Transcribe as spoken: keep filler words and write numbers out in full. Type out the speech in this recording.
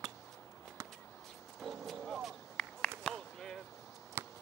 Oh, close, man.